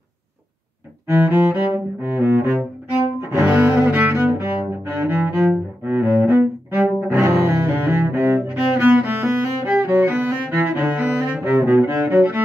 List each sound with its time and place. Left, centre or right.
1.1 s cello: right
8.4 s music: right